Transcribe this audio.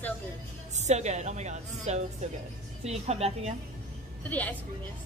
So good. So good. Oh my god, so, so good. So you come back again? For the ice cream, yes.